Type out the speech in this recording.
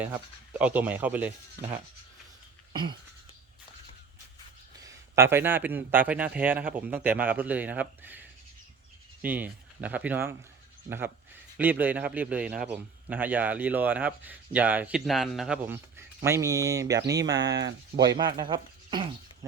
นะครับ เอาตัวใหม่เข้าไปเลยนะฮะ ตาไฟหน้าเป็นตาไฟหน้าแท้นะครับ ผมตั้งแต่มากับรถเลยนะครับ นี่นะครับ พี่น้องนะครับ รีบเลยนะครับ รีบเลยนะครับ ผมนะฮะอย่ารีรอนะครับ อย่าคิดนานนะครับ ผมไม่มีแบบนี้มาบ่อยมากนะครับ